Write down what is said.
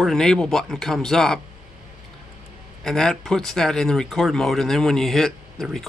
Enable button comes up, and that puts that in the record mode, and then when you hit the